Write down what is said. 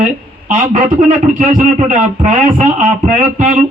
ఆ బ్రతుకున్నప్పుడు చేసినటువంటి ఆ ప్రయాస, ఆ ప్రయత్నాలు.